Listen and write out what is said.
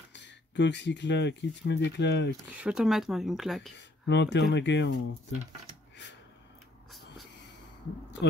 Coxy-claque, qui te met des claques. Je vais t'en mettre, moi, une claque. Lanterne géante.